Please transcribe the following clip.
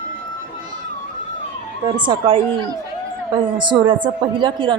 तर सकाळी सूर्याचं पहिलं किरण.